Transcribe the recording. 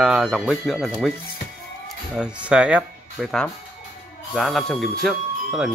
Dòng mic nữa là dòng mic CF B8, giá 500.000 một chiếc, rất là.